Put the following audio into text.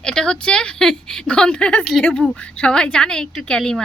এটা হচ্ছে গন্ধরাজ লেবু, সবাই জানে, একটু ক্যালিমা।